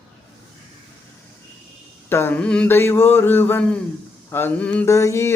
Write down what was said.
தந்தை ஒருவன் அந்த.